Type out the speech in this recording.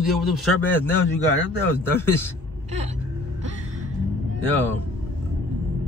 Yo, with them sharp ass nails you got, them nails dumb as shit. Yo.